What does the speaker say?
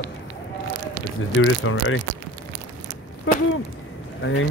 Let's just do this one. Ready? Boom.